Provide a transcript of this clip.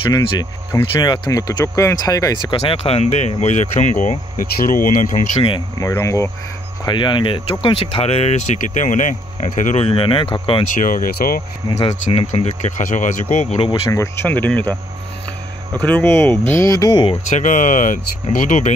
주는지, 병충해 같은 것도 조금 차이가 있을 거라 생각하는데, 뭐 이제 그런 거 주로 오는 병충해 뭐 이런 거 관리하는 게 조금씩 다를 수 있기 때문에 되도록이면은 가까운 지역에서 농사 짓는 분들께 가셔가지고 물어보시는 걸 추천드립니다. 그리고 무도 제가 무도